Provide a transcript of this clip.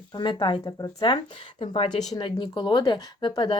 Пам'ятайте про це, тим паче, що на дні колоди випадає.